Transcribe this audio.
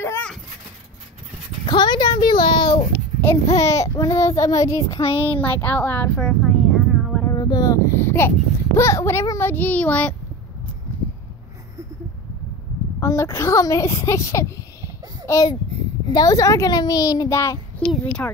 Comment down below and put one of those emojis crying like out loud for a funny, I don't know, whatever. Blah, blah. Okay, put whatever emoji you want on the comment section. And those are going to mean that he's retarded.